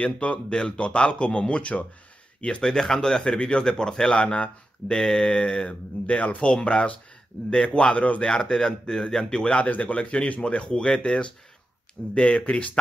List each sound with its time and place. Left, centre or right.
0.0 s speech: left
2.6 s speech: centre
4.1 s speech: left
8.3 s speech: left
9.7 s speech: left